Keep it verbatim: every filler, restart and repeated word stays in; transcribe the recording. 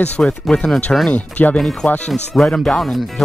With, with an attorney. If you have any questions, write them down and he'll